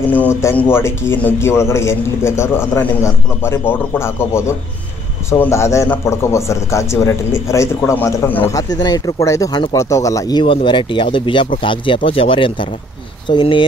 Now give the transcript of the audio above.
ನೀವು ತೆಂಗು, ಅಡಿಕೆ, ನುಗ್ಗಿ ಒಳಗಡೆ ಎಲ್ಲಿ ಬೇಕಾದ್ರೂ ಅಂದ್ರೆ ನಿಮ್ಗೆ ಅನುಕೂಲ, ಬರೀ ಬೌಡ್ರ್ ಕೂಡ ಹಾಕೋಬೋದು. ಸೊ ಒಂದು ಆದಾಯನ ಪಡ್ಕೋಬೋದು ಸರ್ ಇದು ಕಾಗಜಿ ವೆರೈಟಿಲಿ. ರೈತರು ಕೂಡ ಮಾತಾಡೋ ನೋಡಿ. 10 ದಿನ ಇಟ್ಟರು ಕೂಡ ಇದು ಹಣ್ಣು ಕೊಳ್ತೋಗಲ್ಲ. ಈ ಒಂದು ವೆರೈಟಿ ಯಾವುದು ಬಿಜಾಪುರ ಕಾಗಜಿ ಅಥವಾ ಜವಾರಿ ಅಂತಾರೆ. ಸೊ ಇನ್ನು.